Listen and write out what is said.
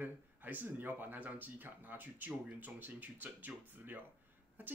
还是你要把那张记忆卡拿去救援中心去拯救资料？那